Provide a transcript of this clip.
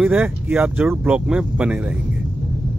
उम्मीद है कि आप जरूर ब्लॉग में बने रहेंगे।